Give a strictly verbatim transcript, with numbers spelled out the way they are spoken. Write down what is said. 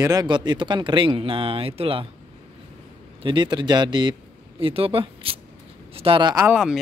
Akhirnya got itu kan kering. Nah, itulah. Jadi terjadi itu apa? Secara alam ya.